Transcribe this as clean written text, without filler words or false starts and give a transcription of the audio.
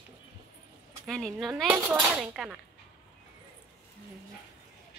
నేను ఎన్ని ఉన్నాయని చూడలేదు ఇంకా.